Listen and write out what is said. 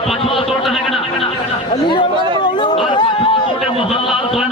पांचवा शॉट है ना और पांचवा शॉट है मोहनलाल सोरेन।